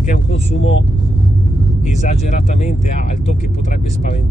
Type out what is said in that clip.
Che è un consumo esageratamente alto che potrebbe spaventare.